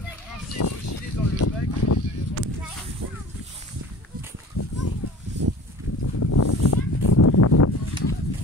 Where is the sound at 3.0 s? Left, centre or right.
Right.